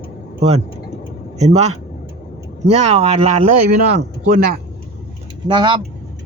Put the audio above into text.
เพิ่น เห็นบ่ ยาวอาดลาดเลยพี่น้อง พุ้นน่ะ นะครับ